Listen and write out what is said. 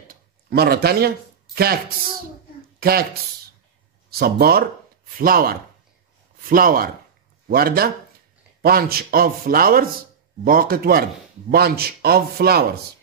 مرة تانية، cactus، cactus صبار. Flower، flower وردة. Bunch of flowers باقة ورد، bunch of flowers.